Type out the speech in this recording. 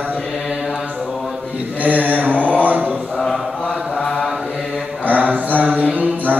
saccena sotthi te hotu sabbadā. Ekasmiṃ